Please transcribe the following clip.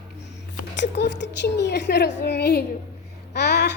Це кофта чи ні, я не розумію. А.